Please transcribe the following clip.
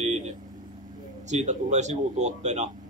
Niin siitä tulee sivutuotteena.